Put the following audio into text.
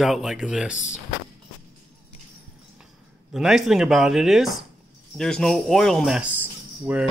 Out like this. The nice thing about it is there's no oil mess where